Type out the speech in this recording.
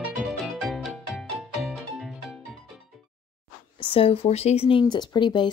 So for seasonings, it's pretty basic.